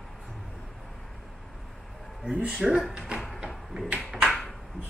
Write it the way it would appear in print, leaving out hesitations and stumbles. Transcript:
Are you sure? Yeah.